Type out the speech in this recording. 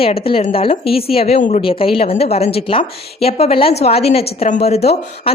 இடத்துல இருந்தாலும் ஈஸியாகவே உங்களுடைய கையில் வந்து வரைஞ்சிக்கலாம். எப்போவெல்லாம் சுவாதி நட்சத்திரம் வருதோ.